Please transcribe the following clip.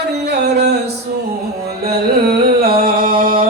ইয়া রাসূলুল্লাহ।